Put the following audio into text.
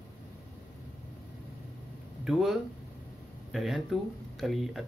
Dua dari hantu kali.